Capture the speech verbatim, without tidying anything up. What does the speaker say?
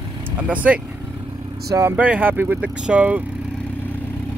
And that's it. So I'm very happy with the show.